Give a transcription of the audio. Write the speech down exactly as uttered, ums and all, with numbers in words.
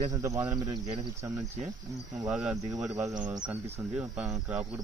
Guidance అంతా బాగుంది. మీరు గైడెన్స్ ఇచ్చిన నుంచి బాగా దిగుబడి బాగా కనిపిస్తుంది. క్రాప్ కూడా.